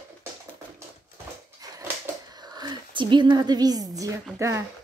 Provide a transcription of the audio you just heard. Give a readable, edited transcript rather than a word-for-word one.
Тебе надо везде, да.